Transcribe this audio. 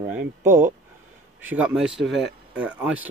Around, but she got most of it at Iceland.